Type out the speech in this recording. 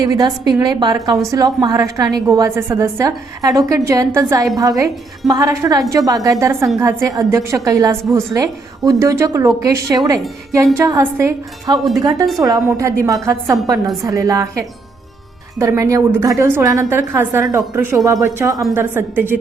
Devidas Pingale, bar council of Maharashtra आणि गोवाचे सदस्य advocate Jayant Jaybhave, Maharashtra राज्य बागायतदार संघाचे अध्यक्ष कैलास भोसले, उद्योजक लोकेश शेवडे यांच्या हस्ते हा उद्घाटन सोहळा मोठ्या दिमाखात संपन्न झालेला आहे. दरम्यान या उद्घाटन सोहळ्यानंतर खासदार डॉक्टर शोभा बच्छाव, आमदार सत्यजित.